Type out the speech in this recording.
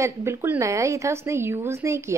बिल्कुल नया ही था, उसने यूज़ नहीं किया।